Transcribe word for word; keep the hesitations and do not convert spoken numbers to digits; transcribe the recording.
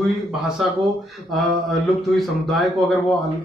हुई भाषा को, लुप्त हुई समुदाय को अगर वो।